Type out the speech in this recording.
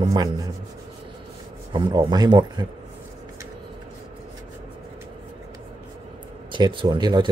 น้ำมันนะครับ เอามันออกมาให้หมดครับ เช็ดส่วนที่เราจะ